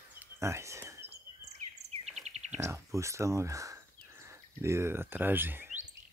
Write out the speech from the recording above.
Ajde. Evo, puštamo ga da ide da traži.